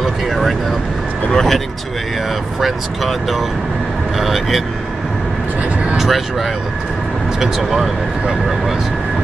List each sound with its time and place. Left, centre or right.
0.0 s vehicle: centre
1.3 s speech: centre
2.6 s speech: centre
5.9 s vehicle: centre
7.3 s speech: centre